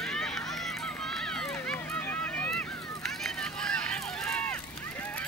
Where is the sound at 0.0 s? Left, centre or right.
Centre.